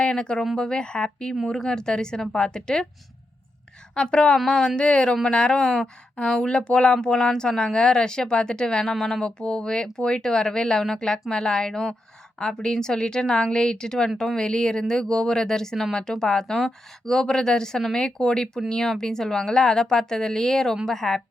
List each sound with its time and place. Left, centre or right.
0.0 s speech: centre
3.9 s speech: centre